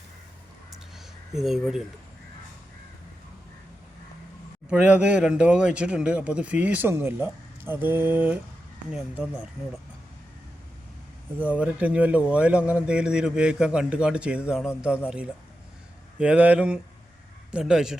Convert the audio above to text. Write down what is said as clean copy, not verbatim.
ഇത് ഇവിടെയുണ്ട്. ഇപ്പോഴേ അത് രണ്ട് ഭാഗം അയച്ചിട്ടുണ്ട്. അപ്പോൾ അത് ഫീസൊന്നുമല്ല, അത് ഇനി എന്താണെന്ന് അറിഞ്ഞൂടാ. അത് അവരിട്ട് ഇനി വല്ല ഓയിൽ അങ്ങനെ എന്തെങ്കിലും ഇതിൽ ഉപയോഗിക്കാൻ കണ്ടു കണ്ട് ചെയ്തതാണോ എന്താണെന്ന് അറിയില്ല. ഏതായാലും രണ്ട് അയച്ചിട്ടുണ്ട്.